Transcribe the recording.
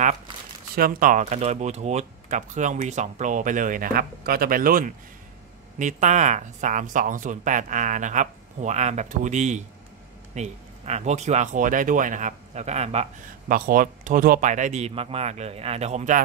ครับ เชื่อมต่อกันโดยบลูทูธกับเครื่อง V2 Pro ไปเลยนะครับ ก็จะเป็นรุ่น Nita 3208R นะครับ หัวอ่านแบบ 2D นี่อ่านพวก QR code ได้ด้วยนะครับ แล้วก็อ่านบาร์โค้ดทั่วๆไปได้ดีมากๆเลยเดี๋ยวผมจะ